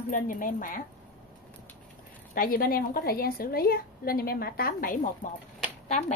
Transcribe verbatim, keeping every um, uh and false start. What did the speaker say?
Lên giùm em mã. Tại vì bên em không có thời gian xử lý á, lên giùm em mã tám bảy một một, tám bảy.